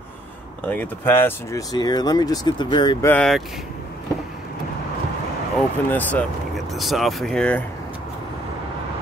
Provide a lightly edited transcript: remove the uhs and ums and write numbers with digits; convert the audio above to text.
I get the passenger seat here. Let me just get the very back. Open this up and get this off of here.